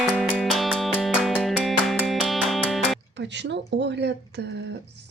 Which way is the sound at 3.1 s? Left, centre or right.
Right.